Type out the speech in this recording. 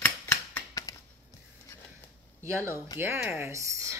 Yellow, yes.